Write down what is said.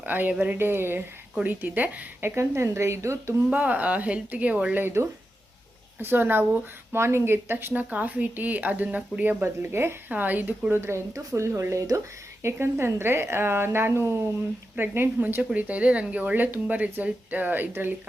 Everyday ಕುಡಿತಿದ್ದೆ. ಯಾಕಂತಂದರೆ ಇದು ತುಂಬ ಹೆಲ್ತ್ಗೆ ಒಳ್ಳೆಯದು. ಸೊ ನಾವು ಮಾರ್ನಿಂಗ್ ಎದ್ದ ತಕ್ಷಣ ಕಾಫಿ, ಟೀ ಅದನ್ನು ಕುಡಿಯೋ ಬದಲಿಗೆ ಇದು ಕುಡಿದ್ರೆ ಅಂತೂ ಫುಲ್ ಒಳ್ಳೆಯದು. ಯಾಕಂತಂದರೆ ನಾನು ಪ್ರೆಗ್ನೆಂಟ್ ಮುಂಚೆ ಕುಡಿತಾಯಿದ್ದೆ, ನನಗೆ ಒಳ್ಳೆ ತುಂಬ ರಿಸಲ್ಟ್ ಇದರಲ್ಲಿ.